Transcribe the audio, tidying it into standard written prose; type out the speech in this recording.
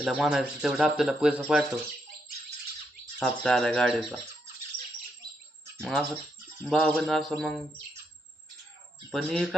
त्याला म्हणायचं तेवढं हप्त्याला पैसा पाठव, हप्ता आला गाडीचा. मग असं भाऊ बहीण असं मग पण हे.